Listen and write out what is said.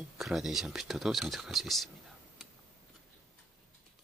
그라데이션 필터도 장착할 수 있습니다.